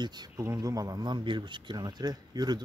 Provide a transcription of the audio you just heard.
İlk bulunduğum alandan 1,5 kilometre yürüdüm.